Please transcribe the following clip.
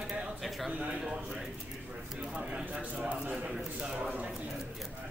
Extra. Yeah.